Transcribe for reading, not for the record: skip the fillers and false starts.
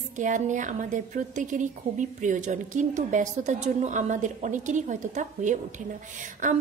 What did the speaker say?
Care নেওয়া আমাদের প্রত্যেকেরই খুবই প্রয়োজন, কিন্তু ব্যস্ততার জন্য আমাদের অনেকেরই হয়তো তা হয়ে ওঠে না।